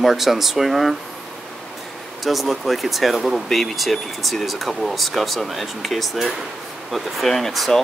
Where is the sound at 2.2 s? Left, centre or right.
Centre.